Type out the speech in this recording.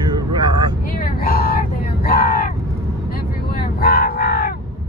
Here, roar, there, roar, everywhere, roar, roar.